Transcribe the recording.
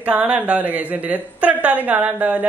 കാണാനുണ്ടാവില്ല guys, കണ്ടില്ലേ? എത്ര ഇട്ടാലും കാണാനുണ്ടാവില്ല.